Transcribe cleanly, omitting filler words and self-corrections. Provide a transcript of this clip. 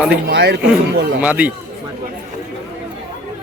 মায়ের কসম বললাম। মাদি।